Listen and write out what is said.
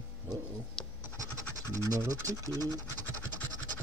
Uh-oh. It's not a ticket.